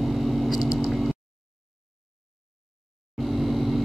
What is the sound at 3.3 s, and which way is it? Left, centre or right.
Vehicle, centre.